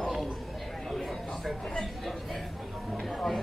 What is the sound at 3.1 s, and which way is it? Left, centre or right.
Chatter, centre.